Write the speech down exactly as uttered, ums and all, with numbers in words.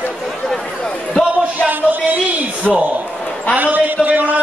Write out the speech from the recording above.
Dopo ci hanno deriso, hanno detto che non